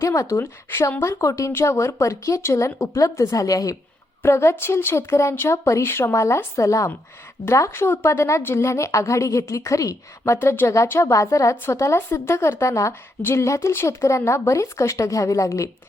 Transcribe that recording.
माध्यमातून 100 कोटींच्या वर परकीय चलन उपलब्ध झाले आहे. प्रगतशील शेतकऱ्यांच्या परिश्रमाला सलाम. द्राक्ष उत्पादनात जिल्ह्याने आघाडी घेतली खरी, मात्र जगाच्या बाजारात स्वतःला सिद्ध करताना जिल्ह्यातील शेतकऱ्यांना बरेच कष्ट घ्यावे लागले.